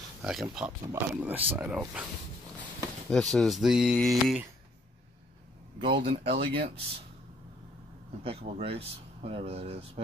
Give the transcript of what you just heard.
I can pop the bottom of this side up. This is the Golden Elegance, Impeccable Grace, whatever that is. But